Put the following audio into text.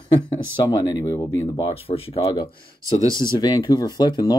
Someone, anyway, will be in the box for Chicago. So this is a Vancouver flip, and lo